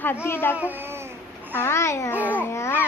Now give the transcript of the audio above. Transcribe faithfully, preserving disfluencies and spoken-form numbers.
হাত দিয়ে ডাকো। আয় আয় আয়।